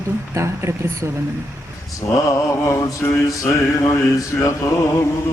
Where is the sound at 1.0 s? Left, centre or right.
Right.